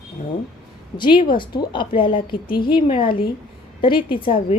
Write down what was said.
म्हणून जी वस्तू आपल्याला कितीही मिळाली तरी तिचा.